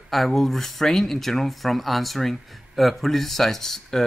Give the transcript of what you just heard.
I will refrain in general from answering politicized